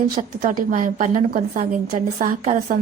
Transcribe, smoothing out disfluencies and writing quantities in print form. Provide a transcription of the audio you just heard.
శక్తితోటి పనులను కొనసాగించండి. సహకార.